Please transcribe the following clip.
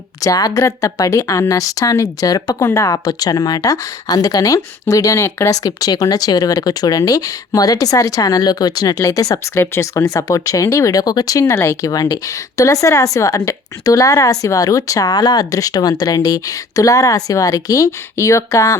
జాగ్రత్త పడి ఆ నష్టాన్ని జరపకుండా ఆపొచ్చు అనమాట. అందుకనే వీడియోని ఎక్కడా స్కిప్ చేయకుండా చివరి వరకు చూడండి. మొదటిసారి ఛానల్లోకి వచ్చినట్లయితే సబ్స్క్రైబ్ చేసుకొని సపోర్ట్ చేయండి. వీడియోకి ఒక చిన్న లైక్ ఇవ్వండి. తులారాశి వారు చాలా అదృష్టవంతులండి. తులారాశి వారికి ఈ యొక్క